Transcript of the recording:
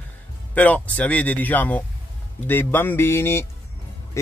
Però se avete, diciamo, dei bambini.